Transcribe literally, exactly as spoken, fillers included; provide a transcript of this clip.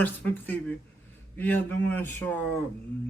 Перспективі. І я думаю, що.